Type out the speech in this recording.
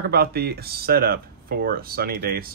About the setup for Sunnydaze